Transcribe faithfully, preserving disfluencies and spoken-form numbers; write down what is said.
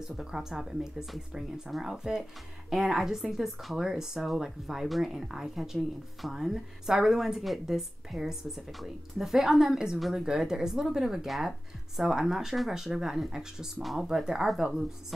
With a crop top and make this a spring and summer outfit. And I just think this color is so like vibrant and eye-catching and fun. So I really wanted to get this pair specifically. The fit on them is really good. There is a little bit of a gap, so I'm not sure if I should have gotten an extra small, but there are belt loops, so